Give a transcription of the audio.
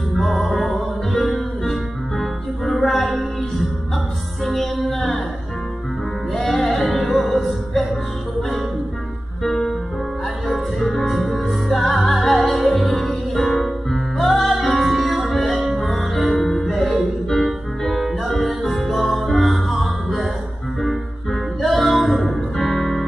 Morning, you will rise up singing, then you'll spread your wings and you'll take to the sky. But until that morning, babe, nothing's gonna harm you. No.